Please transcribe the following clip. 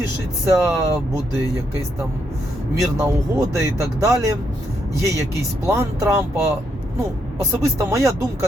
Вирішиться, буде якась там мирна угода і так далі. Є якийсь план Трампа. Ну, особисто моя думка.